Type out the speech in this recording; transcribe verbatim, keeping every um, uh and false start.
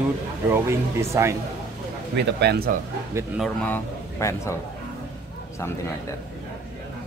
Drawing design with a pencil, with normal pencil, something like that.